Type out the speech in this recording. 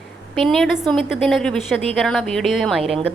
പിന്നീട് സുമിത് ഇതിനൊരു വിശദീകരണ വീഡിയോയുമായി രംഗത്ത്.